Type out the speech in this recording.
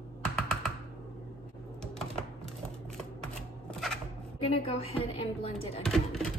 I'm gonna go ahead and blend it again.